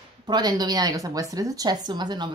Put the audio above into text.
Provate a indovinare cosa può essere successo, ma se no ve